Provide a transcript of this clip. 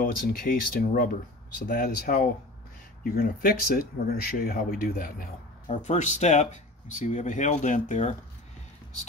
It's encased in rubber. So that is how you're going to fix it. We're going to show you how we do that now. Our first step, you see we have a hail dent there, is